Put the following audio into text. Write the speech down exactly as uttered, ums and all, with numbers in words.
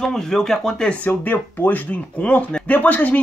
Vamos ver o que aconteceu depois do encontro, né? Depois que as meninas